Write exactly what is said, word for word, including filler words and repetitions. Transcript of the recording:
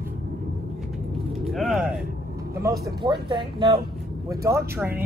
Good. The most important thing, no, with dog training,